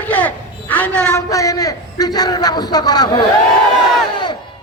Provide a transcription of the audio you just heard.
আইনের আওতায় এনে বিচারের ব্যবস্থা করা হোক।